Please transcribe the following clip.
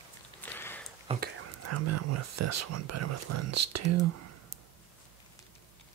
Okay, how about with this one? Better with lens 2.